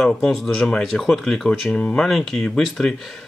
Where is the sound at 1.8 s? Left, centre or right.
Centre.